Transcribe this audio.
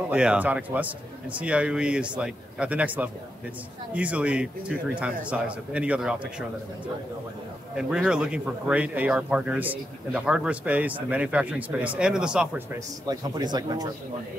Like Photonics West, and CIOE is like at the next level. It's easily 2-3 times the size of any other optics show that I've been to. And we're here looking for great AR partners in the hardware space, the manufacturing space, and in the software space, like companies like Mentra.